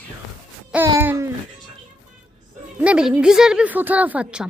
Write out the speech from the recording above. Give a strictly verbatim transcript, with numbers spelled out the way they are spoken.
Ee, ne bileyim, güzel bir fotoğraf atacağım.